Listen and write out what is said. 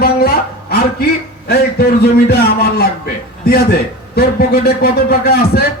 বাংলা আর কি, এই তোর জমিটা আমার লাগবে, দিয়া দে। তোর পকেটে কত টাকা আছে?